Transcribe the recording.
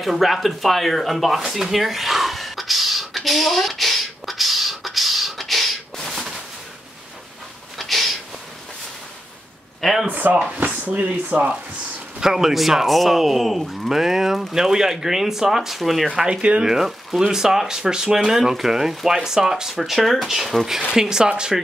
A rapid fire unboxing here. What? And socks. Look at these socks. How many socks? Oh, man. No, we got green socks for when you're hiking. Yep. Blue socks for swimming. Okay. White socks for church. Okay. Pink socks for your